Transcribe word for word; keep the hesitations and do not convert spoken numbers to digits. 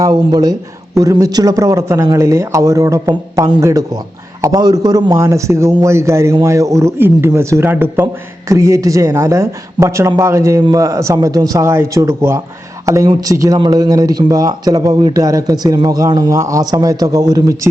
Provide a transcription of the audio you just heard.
ആവുമ്പോൾ ഒരുമിച്ചുള്ള പ്രവർത്തനങ്ങളിൽ അവരോടൊപ്പം പങ്കെടുക്കുക. അപ്പോൾ അവർക്കൊരു മാനസികവും വൈകാരികവുമായ ഒരു ഇൻറ്റിമസി, ഒരു അടുപ്പം ക്രിയേറ്റ് ചെയ്യാൻ, അല്ലെ ഭക്ഷണം പാകം ചെയ്യുമ്പോൾ സമയത്തും സഹായിച്ചു കൊടുക്കുക. അല്ലെങ്കിൽ ഉച്ചയ്ക്ക് നമ്മൾ ഇങ്ങനെ ഇരിക്കുമ്പോൾ ചിലപ്പോൾ വീട്ടുകാരൊക്കെ സിനിമ കാണുന്ന ആ സമയത്തൊക്കെ ഒരുമിച്ച്.